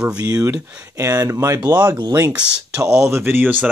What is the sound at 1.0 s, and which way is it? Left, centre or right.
Speech, right.